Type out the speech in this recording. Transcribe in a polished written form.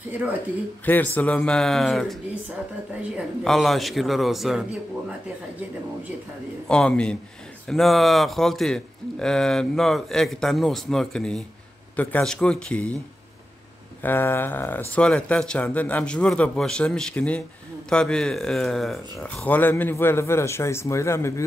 Xêr hatî. Xêr selamet. Allah şükürler olsun. Amin. Na xaltî, na ek te nos nakinî. Tu keçko kî? Salê te çendin? Em ji wir de başlamış kinî. Tabi xale min vê li vir e, Şah İsmail, em ê.